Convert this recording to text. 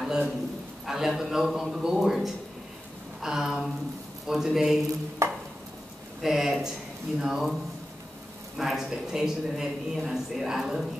Love you. I left a note on the board for today that, you know, my expectations, and at the end I said, I love you.